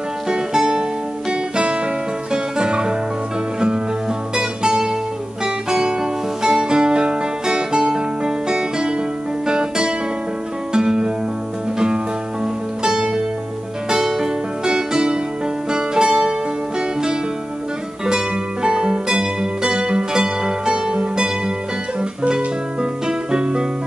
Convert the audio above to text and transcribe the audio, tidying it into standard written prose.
(no speech)